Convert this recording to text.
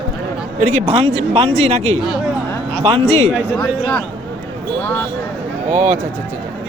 এটা কি বানজি নাকি? বানজি? ও আচ্ছা আচ্ছা আচ্ছা।